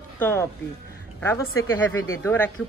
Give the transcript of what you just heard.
Top. Pra você que é revendedor, aqui o